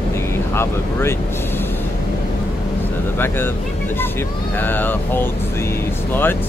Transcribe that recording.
The Harbour Bridge. So the back of the ship holds the slides.